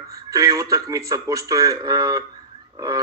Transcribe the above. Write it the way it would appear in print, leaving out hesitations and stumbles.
Tri utakmica, pošto je